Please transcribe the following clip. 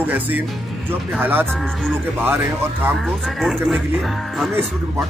ऐसे हैं जो अपने हालात से मजबूर होकर बाहर हैं और काम को सपोर्ट करने के लिए हमें इस वक्त।